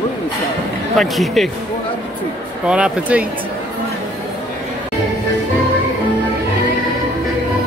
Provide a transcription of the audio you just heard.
Thank you. Bon appetit. Bon appetit.